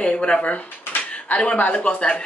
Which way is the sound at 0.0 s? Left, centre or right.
Left.